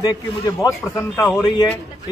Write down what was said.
देख के मुझे बहुत प्रसन्नता हो रही है।